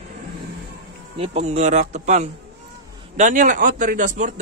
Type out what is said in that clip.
Ini penggerak depan. Dan ini layout dari dashboard.